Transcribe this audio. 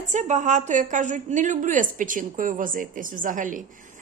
Це багато, як кажуть, не люблю я з печінкою возитись взагалі.